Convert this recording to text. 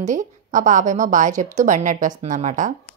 మా పాప ఏమో బాయ్ చెప్తూ బండి నడిపేస్తుంది అనమాట.